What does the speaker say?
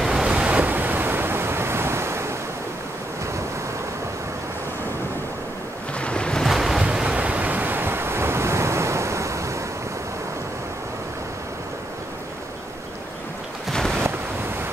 (no speech)